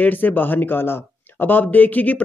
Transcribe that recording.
से बाहर निकाला। अब आप देखिए कि।